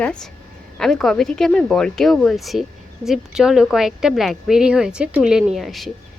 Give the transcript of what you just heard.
গাছ। আমি কবে থেকে আমার বরকেও বলছি যে চলো কয়েকটা ব্ল্যাকবেরি হয়েছে তুলে নিয়ে আসি।